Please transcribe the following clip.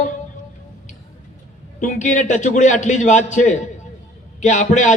ટૂંકી અને ટચુકડી આટલી જ વાત છે કે આપણે.